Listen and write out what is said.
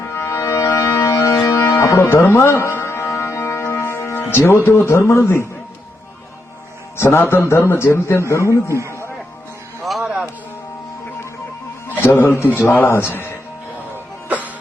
આપણો ધર્મ જેવો તેવો ધર્મ નથી. સનાતન ધર્મ જેમ તેમ ધર્મ નથી, ઝળહળતી જ્વાળા છે.